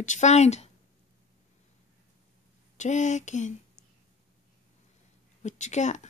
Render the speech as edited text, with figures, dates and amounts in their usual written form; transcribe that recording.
What you find? Dragon. What you got?